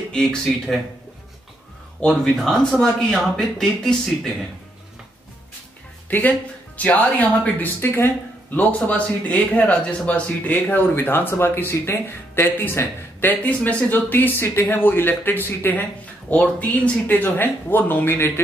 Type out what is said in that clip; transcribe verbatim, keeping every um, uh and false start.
एक सीट है और विधानसभा की यहां पे तैंतीस सीटें हैं। ठीक है, चार यहां पे डिस्ट्रिक्ट हैं, लोकसभा सीट एक है, राज्यसभा सीट एक है और विधानसभा की सीटें तैंतीस हैं। तैंतीस में से जो तीस सीटें हैं वो इलेक्टेड सीटें हैं और तीन सीटें जो हैं वो नॉमिनेटेड।